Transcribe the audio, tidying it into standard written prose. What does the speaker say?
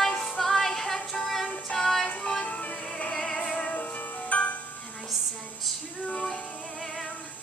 Life I had dreamt I would live. And I said to him,